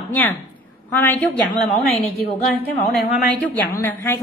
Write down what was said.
Nha. Hoa mai chốt dặn là mẫu này nè chị Ruột ơi, cái mẫu này hoa mai chốt dặn nè.